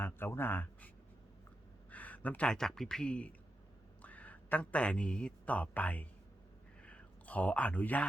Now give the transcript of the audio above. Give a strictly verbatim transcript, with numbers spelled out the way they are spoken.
กรุณา น้ำใจจากพี่ๆ ตั้งแต่นี้ต่อไป ขออนุญาต